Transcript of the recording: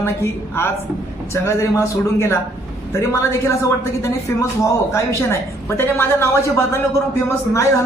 की आज चंगा जरी मला सोडून गेला तरी मला देखील असं वाटतं की त्याने फेमस व्हावं, काय विषय नाही, पण त्याने माझ्या नावाची बदनामी करून फेमस नाही झालं.